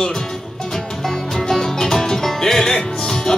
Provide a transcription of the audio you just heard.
Det är lätt.